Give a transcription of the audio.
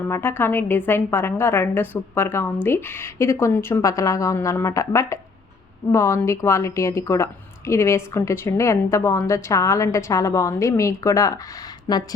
కానీ డిజైన్ పరంగా రెండు సూపర్గా ఉంది. ఇది కొంచెం పతలాగా ఉందన్నమాట, బట్ బాగుంది క్వాలిటీ అది కూడా. ఇది వేసుకుంటే చూడండి ఎంత బాగుందో, చాలా అంటే చాలా బాగుంది. మీకు కూడా నచ్చి.